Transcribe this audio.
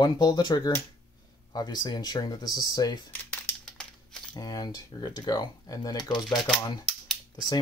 One pull of the trigger, obviously ensuring that this is safe, and you're good to go. And then it goes back on the same.